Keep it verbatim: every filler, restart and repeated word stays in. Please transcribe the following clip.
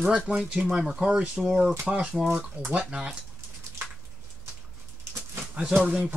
Direct link to my Mercari store, Poshmark, whatnot. I sell everything from